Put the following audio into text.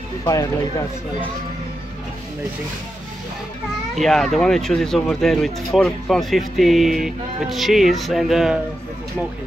Fire like that, so it's amazing. Yeah, the one I choose is over there with £4.50 with cheese and with the smoky.